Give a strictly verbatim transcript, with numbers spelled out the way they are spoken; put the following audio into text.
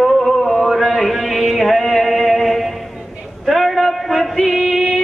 रही है तड़पती।